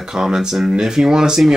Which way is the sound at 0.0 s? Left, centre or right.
Right.